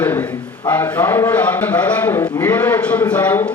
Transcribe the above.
ఆ సారు కూడా దాదాపు మీలో వచ్చింది సారు.